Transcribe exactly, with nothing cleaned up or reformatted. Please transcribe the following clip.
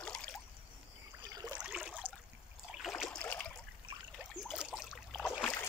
(no speech)